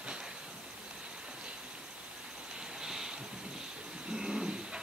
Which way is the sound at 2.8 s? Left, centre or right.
Centre.